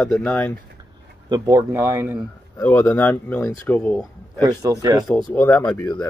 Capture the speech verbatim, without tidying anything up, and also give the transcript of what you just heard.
The nine, The Borg nine and oh, the nine million Scoville crystals. Yeah. Crystals. Well, that might be that.